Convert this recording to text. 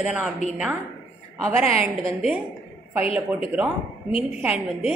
எழுதலாம் அப்படின்னா, அவர் ஹேண்ட் வந்து 5ல போட்டுக்கிறோம், மினிட் ஹேண்ட் வந்து.